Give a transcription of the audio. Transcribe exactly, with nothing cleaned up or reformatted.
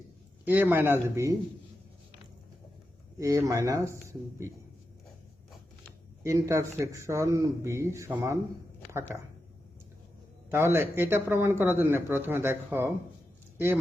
A minus B, A minus B intersection B সমান ফাঁকা। তাহলে এটা প্রমাণ করার জন্য প্রথমে দেখো। এ।